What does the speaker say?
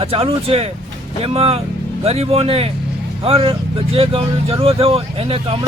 ચાલુ છે, જેમાં ગરીબોને હર જે જરૂરત હોય એને કામડા.